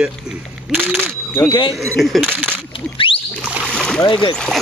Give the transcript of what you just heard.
You okay? Very good.